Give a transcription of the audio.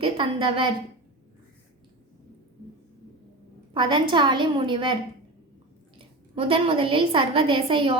தந்தவர்? பதஞ்சாலி முனிவர். முதன் முதலில் சர்வதேச.